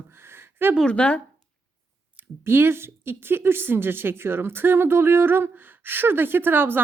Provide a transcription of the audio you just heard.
Ve burada 1, 2, 3 zincir çekiyorum. Tığımı doluyorum. Şuradaki trabzan.